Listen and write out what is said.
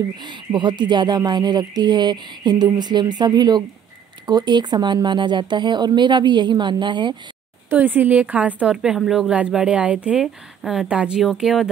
बहुत ही ज़्यादा मायने रखती है। हिंदू मुस्लिम सभी लोग को एक समान माना जाता है और मेरा भी यही मानना है। तो इसीलिए ख़ास तौर पे हम लोग राजबाड़े आए थे ताजियों के और।